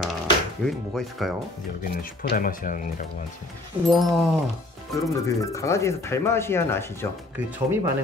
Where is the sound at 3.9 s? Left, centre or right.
Centre.